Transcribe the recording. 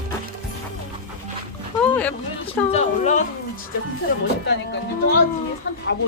어, 예쁘다. 진짜 올라가서 보면 진짜 진짜 멋있다니까요. 저 뒤에 산 다 보여.